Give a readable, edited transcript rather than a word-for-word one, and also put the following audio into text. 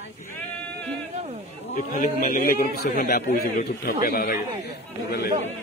এইফালে সোমাই বোলে কোনো পিছৰখন বেয়া পৰিছে বোলে, থুপ থাপকে এটা এটাকে। এনেকুৱা লাগিব।